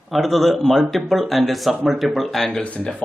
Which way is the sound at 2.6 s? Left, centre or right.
Centre.